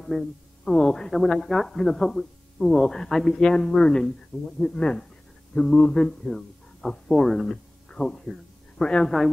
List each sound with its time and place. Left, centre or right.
0.0 s speech: centre